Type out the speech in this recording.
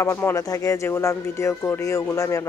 আমার মনে থাকে, যেগুলো আমি ভিডিও করি, ওগুলো আমি।